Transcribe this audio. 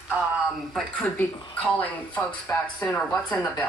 But could be calling folks back sooner. What's in the bill?